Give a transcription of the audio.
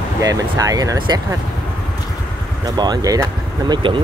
Về mình xài cái nào nó xét hết, nó bò như vậy đó, nó mới chuẩn.